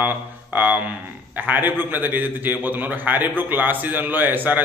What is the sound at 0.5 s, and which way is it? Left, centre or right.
A man's voice, right.